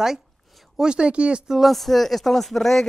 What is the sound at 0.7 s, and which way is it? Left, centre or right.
Speech, right.